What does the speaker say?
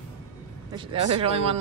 There's only one.